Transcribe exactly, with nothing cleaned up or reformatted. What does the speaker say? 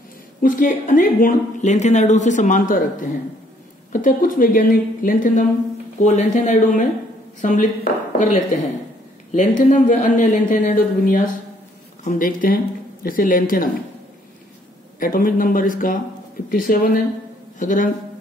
उसके अनेक गुण लेंथेनाइडों से समानता रखते हैं। अतः कुछ वैज्ञानिक लेंथेनम को लेंथेनाइडों में सम्मिलित कर लेते हैं। लेंथेनम व अन्य लेंथेनाइडों के विन्यास हम देखते हैं। जैसे lanthanum atomic number इसका सत्तावन है। अगर हम